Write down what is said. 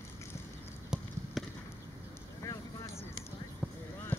12 passes. 1.